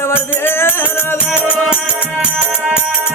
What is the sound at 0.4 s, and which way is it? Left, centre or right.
Music, left.